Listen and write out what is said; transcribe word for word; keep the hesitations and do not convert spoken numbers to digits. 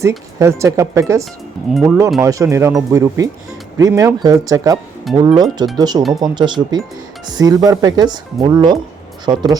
Health check up package মূল্য নয়শো নিরানব্বই rupee, premium health check up মূল্য চোদ্দোশো উনপঞ্চাশ rupee, silver package মূল্য সতেরোশো।